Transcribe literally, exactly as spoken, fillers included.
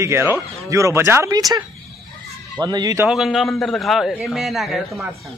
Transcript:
कह रहा हूँ यूरो बाजार पीछे वरना यूं तो हो गंगा मंदिर दिखा। ये मैं ना कह तुम्हारे संग।